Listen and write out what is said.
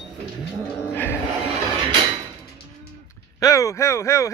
Ho, ho, ho.